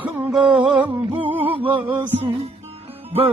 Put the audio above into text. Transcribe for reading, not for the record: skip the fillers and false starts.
Bulasın. Ben.